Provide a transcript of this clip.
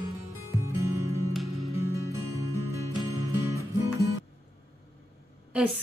Est-ce